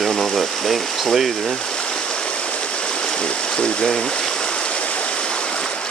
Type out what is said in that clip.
Down all that bank clay there. Clay bank.